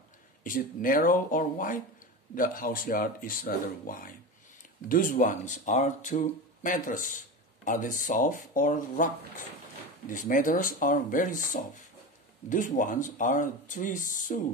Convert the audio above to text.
Is it narrow or wide? The house yard is rather wide. Those ones are two mattresses. Are they soft or rough? These mattresses are very soft. These ones are three shoes.